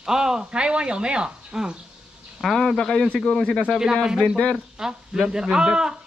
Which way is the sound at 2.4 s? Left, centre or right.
Centre.